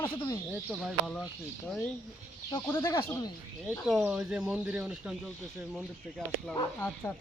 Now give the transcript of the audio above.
আছো তুমি? এই তো ভাই, ভালো আছি। তো কোথা থেকে আসছো তুমি? এই তো ওই যে মন্দিরে অনুষ্ঠান চলতেছে, মন্দির থেকে আসলাম। আচ্ছা।